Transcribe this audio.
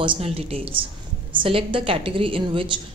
Personal details. Select the category in which